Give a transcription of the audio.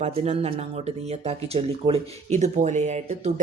11 എണ്ണം അങ്ങോട്ട് നിയ്യത്താക്കി ചൊല്ലിക്കോളി. ഇതുപോലെയായിട്ട്.